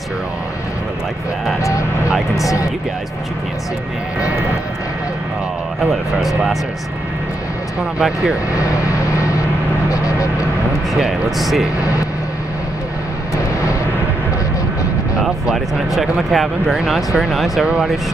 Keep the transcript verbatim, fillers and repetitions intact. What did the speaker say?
Are on. I like that. I can see you guys, but you can't see me. Oh, hello, first classers. What's going on back here? Okay, let's see. Oh, flight attendant checking the cabin. Very nice, very nice. Everybody's